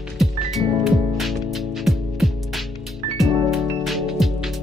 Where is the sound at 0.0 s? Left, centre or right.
Centre.